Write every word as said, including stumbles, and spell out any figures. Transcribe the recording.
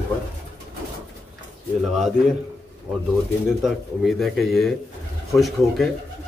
ऊपर ये लगा दिए और दो तीन दिन तक उम्मीद है कि ये खुश्क होके।